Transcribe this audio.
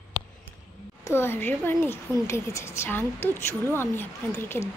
তো এভরিওয়ান, এখন উঠে গেছে চাঁদ। তো চলো আমি আপনাদেরকে।